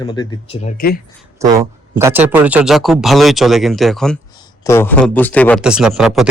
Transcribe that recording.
মধ্যে দিচ্ছেন আর কি। তো গাছের পরিচর্যা খুব ভালোই চলে কিন্তু এখন, তো বুঝতেই পারতেছেন আপনারা। প্রতি।